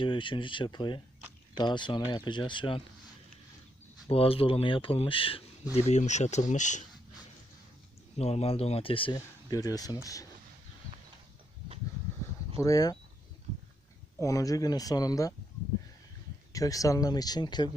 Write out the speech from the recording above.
Ve üçüncü çapayı daha sonra yapacağız. Şu an boğaz dolumu yapılmış, dibi yumuşatılmış normal domatesi görüyorsunuz. Buraya 10. günün sonunda kök salınımı için kök